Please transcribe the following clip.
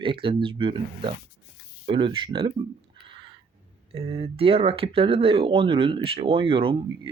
Eklediğiniz bir üründen öyle düşünelim. Diğer rakiplerde de 10 ürün, işte 10 yorum.